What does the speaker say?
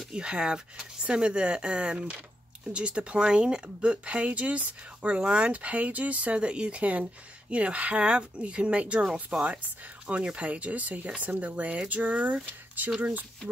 You have some of the just the plain book pages or lined pages so that you can, you know, you can make journal spots on your pages. So you got some of the ledger, children's